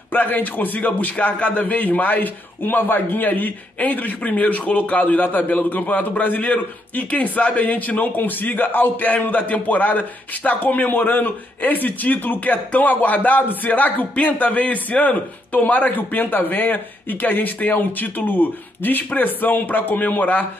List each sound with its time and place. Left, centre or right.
0.1 s a man's voice: left